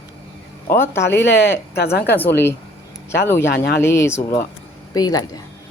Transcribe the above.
ဩဒါလေးလဲကံစမ်းကံဆိုးလေးရလို့ရညာလေးဆိုတော့ပေးလိုက်တယ်။